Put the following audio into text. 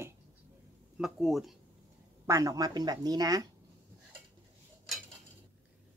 มะกรูด ปั่นออกมาเป็นแบบนี้นะ